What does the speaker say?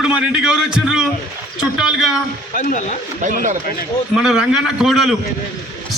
ఇప్పుడు మన ఇంటికి ఎవరు వచ్చిండ్రు చుట్టాలుగా? మన రంగన్న కోడలు.